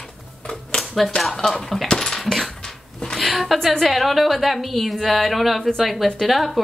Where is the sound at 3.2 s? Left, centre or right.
Centre.